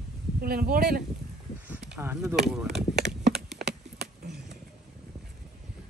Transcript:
இவ்வளோ போடையில. அந்த தூரம் போடுவாங்க.